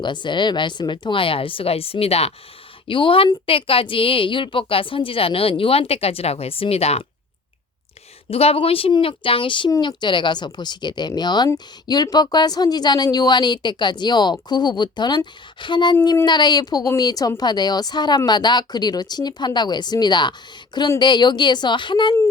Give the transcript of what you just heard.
것을 말씀을 통하여 알 수가 있습니다. 요한 때까지 율법과 선지자는 요한 때까지라고 했습니다. 누가복음 16장 16절에 가서 보시게 되면 율법과 선지자는 요한의 때까지요. 그 후부터는 하나님 나라의 복음이 전파되어 사람마다 그리로 침입한다고 했습니다. 그런데 여기에서 하나님